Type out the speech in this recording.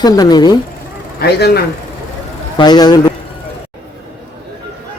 ఎంత ఇది? ఐదన్నా. 5000.